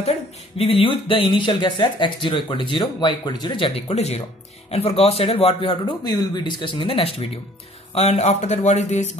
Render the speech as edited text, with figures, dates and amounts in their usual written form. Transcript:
Method, we will use the initial guess as x0 equal to 0, y equal to 0, z equal to 0. And for Gauss-Seidel, what we have to do, we will be discussing in the next video. And after that, what is this?